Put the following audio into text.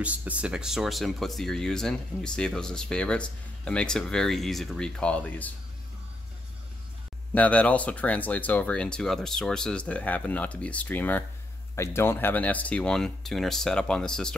Specific source inputs that you're using, and you save those as favorites. That makes it very easy to recall these. Now that also translates over into other sources that happen not to be a streamer. I don't have an ST1 tuner set up on the system.